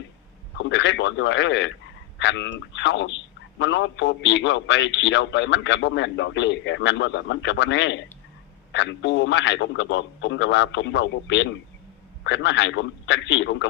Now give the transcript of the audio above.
ผมก็เคยบอกอยู่ว่า เออ คันเฮามโนโปปีกเว้าไป ขี้เดาไป มันก็บ่แม่นดอกเลขอะ แม่นบ่ซั่น มันก็บ่แน่ คันปู่มาให้ผมก็บอก ผมก็ว่าผมเว้าบ่เป็น เพิ่นมาให้ผมจังซี่ ผมก็